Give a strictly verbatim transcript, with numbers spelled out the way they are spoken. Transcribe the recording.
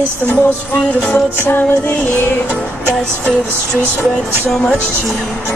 It's the most beautiful time of the year. Lights fill the streets, spreading so much cheer.